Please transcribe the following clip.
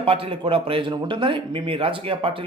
పార్టీలకు కూడా ప్రయోజనం ఉంటుందని, మీ మీ రాజకీయ పార్టీలు.